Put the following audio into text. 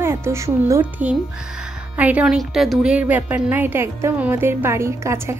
এত সুন্দর থিম। আর এটা অনেকটা দূরের ব্যাপার না, এটা একদম আমাদের বাড়ির কাছাকাছি।